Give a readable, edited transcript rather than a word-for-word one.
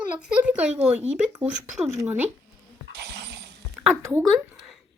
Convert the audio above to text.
럭스리가 이거 250% 증가네? 아, 독은?